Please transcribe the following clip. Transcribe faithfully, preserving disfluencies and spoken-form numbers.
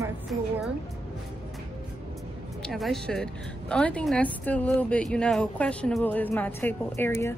My floor, as I should. The only thing that's still a little bit, you know, questionable is my table area.